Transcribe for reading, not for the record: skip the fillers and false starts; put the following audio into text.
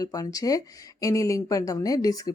પણ છે, એની લિંક પણ તમને ડિસ્ક્રિપ્શન.